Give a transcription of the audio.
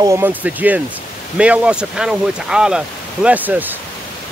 Amongst the jinns. May Allah subhanahu wa ta'ala bless us.